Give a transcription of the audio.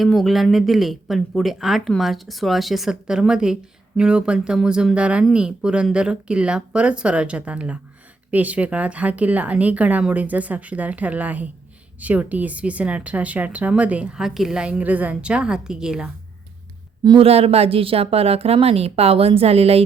मोगलांनी दिले, पण पुढे 8 मार्च 1670मध्ये निळोपंत मुजुमदारांनी पुरंदर किल्ला परत स्वराज्यात आणला. पेशवेकाळात हा किल्ला अनेक घडामोडींचा साक्षीदार ठरला आहे. शेवटी इसवी सन 1818मध्ये हा किल्ला इंग्रजांच्या हाती गेला. मुरारबाजीच्या पराक्रमाने पावन झालेला.